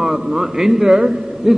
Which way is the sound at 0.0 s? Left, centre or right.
Centre.